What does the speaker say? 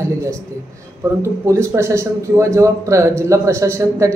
झालेली असते. परंतु पोलीस प्रशासन किंवा जेव्हा जिल्हा प्रशासन त्या